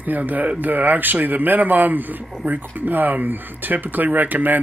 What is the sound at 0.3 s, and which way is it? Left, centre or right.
Speech, right.